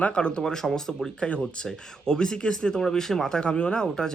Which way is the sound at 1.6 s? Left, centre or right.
Centre.